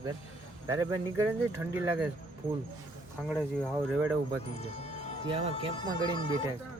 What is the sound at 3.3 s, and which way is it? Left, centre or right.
Speech, centre.